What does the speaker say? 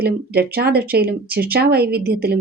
രക്ഷാദക്ഷയിലും ശിക്ഷാവൈവിധ്യത്തിലും.